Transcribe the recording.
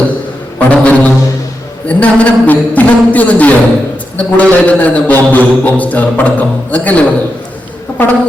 പടം വരുന്നു. എന്നെ അങ്ങനെ വ്യക്തിഹത്യൊന്നും ചെയ്യാറില്ല. എന്നെ കൂടുതലായിട്ട് തന്നെ bomb, bomb star, പടക്കം, അതൊക്കെയല്ലേ പറയുന്നത്. ആ പടം.